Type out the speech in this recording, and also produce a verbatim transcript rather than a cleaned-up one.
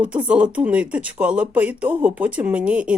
Ту золоту ниточку, але по итогу потім мені і.